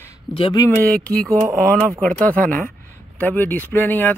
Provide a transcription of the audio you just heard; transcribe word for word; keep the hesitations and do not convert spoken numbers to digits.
जब भी मैं ये की को ऑन ऑफ करता था ना, तब ये डिस्प्ले नहीं आता।